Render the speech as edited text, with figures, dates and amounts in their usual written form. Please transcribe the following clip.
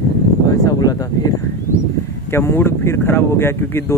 तो ऐसा बोला था। फिर क्या मूड फिर ख़राब हो गया, क्योंकि दो।